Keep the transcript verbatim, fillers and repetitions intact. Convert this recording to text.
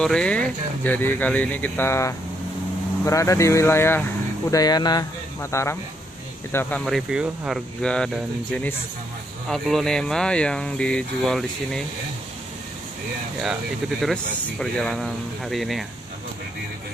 Sore, jadi kali ini kita berada di wilayah Udayana, Mataram. Kita akan mereview harga dan jenis aglonema yang dijual di sini. Ya, ikuti terus perjalanan hari ini ya.